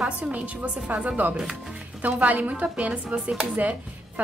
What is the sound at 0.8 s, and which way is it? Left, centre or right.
Speech, right.